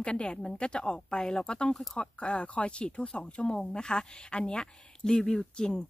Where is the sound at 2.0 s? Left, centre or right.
Left.